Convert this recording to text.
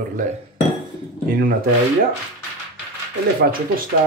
In una teglia e le faccio tostare.